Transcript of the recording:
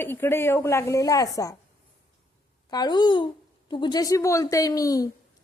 इकडे येऊक लागलेला असा. काळू, तुझ्याशी बोलते मी.